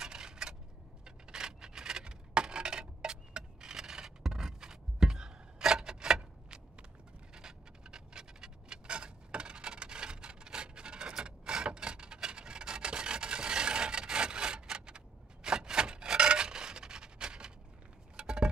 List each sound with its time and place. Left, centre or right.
0.0 s a sound: centre
11.2 s rub: centre
18.1 s clink: centre